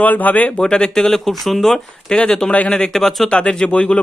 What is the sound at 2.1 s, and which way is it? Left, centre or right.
Speech, centre.